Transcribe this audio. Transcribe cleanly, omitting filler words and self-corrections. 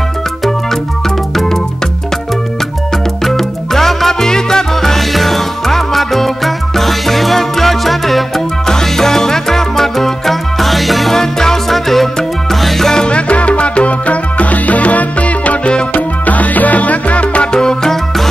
Ndị ọma bụ itenụ nwa mmadụ ụka, ibe ndị ọcha na-ekwu bụ Emeka mmadụ ụka, ibe ndị Hausa na-ekwu bụ Emeka mmadụ ụka, ibe ndị Igbo na-ekwu bụ Emeka mmadụ ụka.